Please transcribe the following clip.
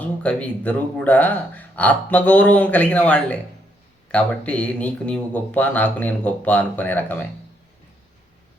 కవి ఇద్దరూ కూడా ఆత్మగౌరవం కలిగిన వాళ్లే. కాబట్టి నీకు నీవు గొప్ప, నాకు నేను గొప్ప అనుకునే రకమే.